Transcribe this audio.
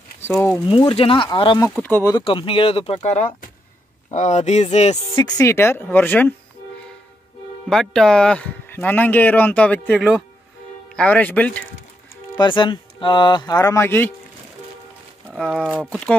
So ಮೂರು ಜನ ಆರಾಮಾಗಿ ಕುತ್ಕೋಬೋದು. ಕಂಪ್ನಿ ಹೇಳೋದು ಪ್ರಕಾರ this a 6 seater version, but ನನ್ನಂಗೆ ಇರುವಂಥ ವ್ಯಕ್ತಿಗಳು, average built person ಆರಾಮಾಗಿ ಕುತ್ಕೋ.